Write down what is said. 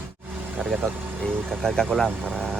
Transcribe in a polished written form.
Ikakarga ko lang para.